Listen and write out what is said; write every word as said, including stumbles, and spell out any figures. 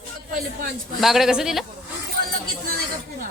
बागडं कसं दिलं?